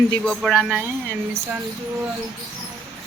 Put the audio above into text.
দিব পৰা নাই এডমিশ্যনটো।